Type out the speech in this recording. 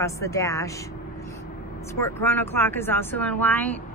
Across the dash. Sport chrono clock is also in white.